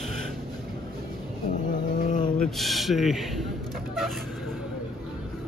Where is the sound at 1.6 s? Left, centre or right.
Left.